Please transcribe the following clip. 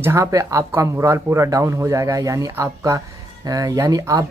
जहाँ पे आपका मोराल पूरा डाउन हो जाएगा, यानी आप।